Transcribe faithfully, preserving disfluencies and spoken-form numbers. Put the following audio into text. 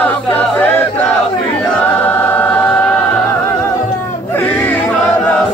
Petra.